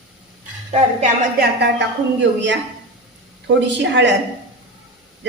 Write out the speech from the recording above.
तर त्यामध्ये आता टाकून घेऊया थोडीशी हळद.